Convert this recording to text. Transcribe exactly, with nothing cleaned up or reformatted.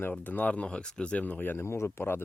Неординарного, ексклюзивного я не можу порадити.